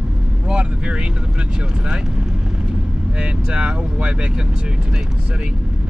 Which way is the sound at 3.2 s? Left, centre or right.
Right.